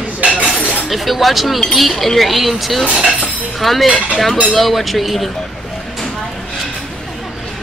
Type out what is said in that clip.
If you're watching me eat and you're eating too, comment down below what you're eating.